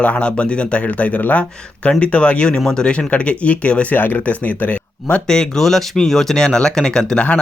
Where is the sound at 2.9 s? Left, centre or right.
Left.